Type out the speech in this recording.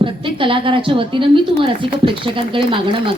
प्रत्येक कलाकाराच्या वतीनं मी तुम्हा रसिक प्रेक्षकांकडे मागणं.